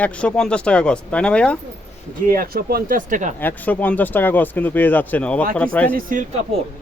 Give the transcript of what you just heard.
150 টাকা গজ, তাই না ভাইয়া? জি, 150 টাকা। 150 টাকা গজ কিন্তু পেয়ে যাচ্ছেন, অবাক করা প্রাইস। পাকিস্তানি সিল্ক কাপড়।